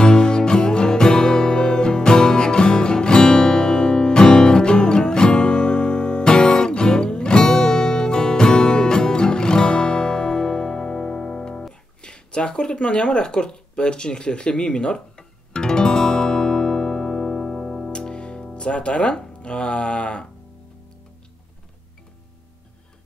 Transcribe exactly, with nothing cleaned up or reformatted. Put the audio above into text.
За, аккордууд маань ямар аккорд барьж ийн гэхлээр эхлээ ми минор. За, дараа нь аа.